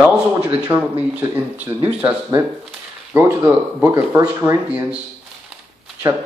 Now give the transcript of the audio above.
I also want you to turn with me into the New Testament. Go to the book of 1 Corinthians, chapter